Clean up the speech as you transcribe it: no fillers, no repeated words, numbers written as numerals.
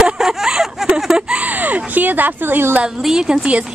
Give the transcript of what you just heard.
He is absolutely lovely. You can see his